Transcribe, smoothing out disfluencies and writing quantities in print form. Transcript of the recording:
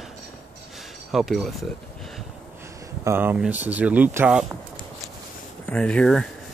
Help you with it. This is your loop top right here.